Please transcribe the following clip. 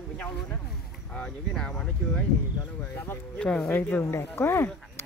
Những cái nào mà nó chưa ấy thì cho nó về. Trời ơi, vườn đẹp quá.